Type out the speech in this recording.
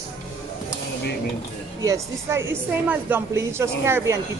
Yes, it's like it's same as dumpling. It's just Caribbean people.